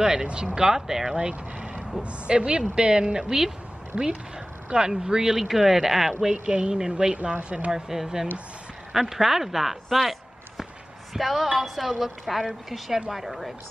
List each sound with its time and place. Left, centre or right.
0.0 s speech: centre
1.1 s speech: right
1.8 s a sound: centre
2.0 s speech: right; by 6.1 s centre
6.3 s speech: right
7.2 s speech: right
7.7 s a woman's voice: centre
11.1 s a woman's voice: centre